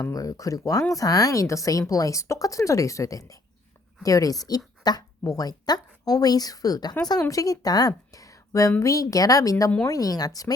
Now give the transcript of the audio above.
물. 그리고 항상 in the same place, 똑같은 자리에 있어야 된대. There is 있다. 뭐가 있다? Always food. 항상 음식이 있다. When we get up in the morning, 아침에.